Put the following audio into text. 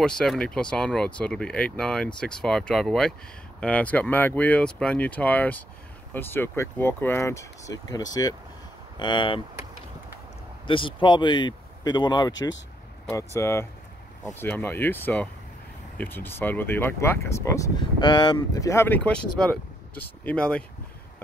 470 plus on-road, so it'll be 8965 drive away. It's got mag wheels, brand new tires. I'll just do a quick walk around so you can kind of see it. This is probably be the one I would choose, but obviously I'm not you, so you have to decide whether you like black, I suppose. If you have any questions about it, just email me.